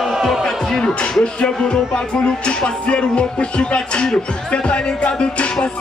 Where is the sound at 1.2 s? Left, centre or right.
Left.